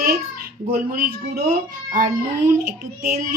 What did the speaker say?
গোলমরিচ গুঁড়ো আর নুন, একটু তেল।